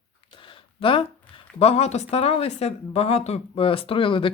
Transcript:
Да? Багато старалися, багато строїли.